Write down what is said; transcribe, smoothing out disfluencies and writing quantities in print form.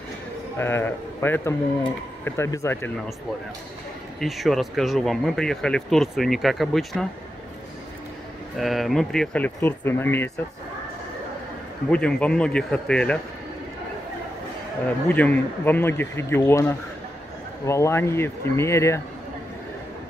Поэтому это обязательное условие. Еще расскажу вам, мы приехали в Турцию не как обычно. Мы приехали в Турцию на месяц. Будем во многих отелях, будем во многих регионах, в Алании, в Кемере.